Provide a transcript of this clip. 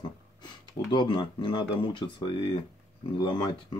Удобно, не надо мучиться и не ломать.